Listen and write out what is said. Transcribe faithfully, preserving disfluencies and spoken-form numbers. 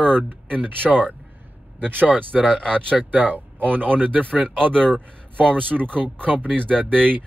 In the chart, the charts that I, I checked out on, on the different other pharmaceutical companies that they